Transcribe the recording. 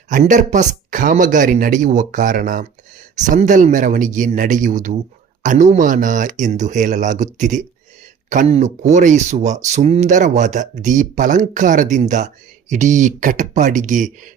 Underpass ಕಾಮಗಾರಿ ನಡೆಯುವ ಕಾರಣ ಸಂದಲ್ ಮೆರವಣಿಗೆ ನಡೆಯುವುದು ಅನುಮಾನ ಎಂದು ಹೇಳಲಾಗುತ್ತಿದೆ. ಕಣ್ಣು ಕೋರೈಸುವ ಸುಂದರವಾದ ದೀಪಾಲಂಕಾರದಿಂದ ಇಡೀ ಕಟಪಾಡಿಗೆ.